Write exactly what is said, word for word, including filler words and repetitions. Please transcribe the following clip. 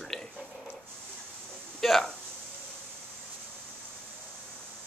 Yeah.